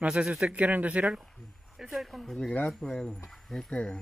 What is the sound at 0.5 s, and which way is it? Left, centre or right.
Speech, right.